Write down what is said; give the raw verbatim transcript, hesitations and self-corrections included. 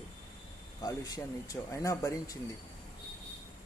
కాలుష్యాన్ని ఇచ్చావు, అయినా భరించింది.